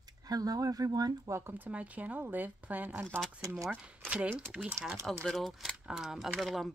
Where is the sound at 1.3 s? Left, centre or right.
Right.